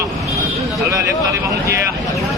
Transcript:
હવે 41માં હું છે?